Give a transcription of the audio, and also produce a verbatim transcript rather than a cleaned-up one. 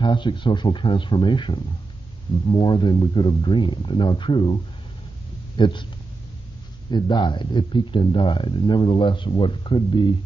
Fantastic social transformation, more than we could have dreamed. Now, true, it's it died. It peaked and died. Nevertheless, what could be